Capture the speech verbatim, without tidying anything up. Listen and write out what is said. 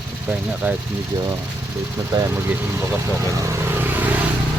Pahinga kahit medyo late na tayo magising bukas, okay na.